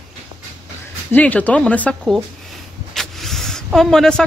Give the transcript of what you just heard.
Gente, eu tô amando essa cor. Amando essa